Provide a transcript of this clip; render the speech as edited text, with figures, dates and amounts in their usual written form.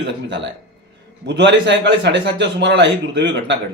जखमी झाला आहे. बुधवारी सायंकाळी 7:30च्या सुमाराला ही दुर्दैवी घटना घडली.